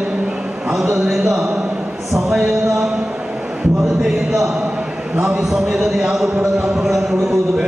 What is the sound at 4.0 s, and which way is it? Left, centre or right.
Chant, centre.